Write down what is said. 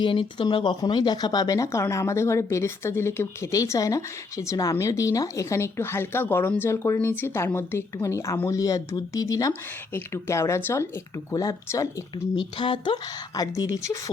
বিরিয়ানিতে তোমরা কখনোই দেখা পাবে না, কারণ আমাদের ঘরে বেরেস্তা দিলে কেউ খেতেই চায় না, সেজন্য আমিও দিই না। এখানে একটু হালকা গরম জল করে নিয়েছি, তার মধ্যে একটুখানি আমুলিয়া দুধ দিয়ে দিলাম, একটু কেওড়া জল, একটু গোলাপ জল, একটু মিঠা আতর, আর দিয়ে দিচ্ছি।